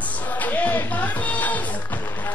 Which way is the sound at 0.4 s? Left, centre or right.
Left.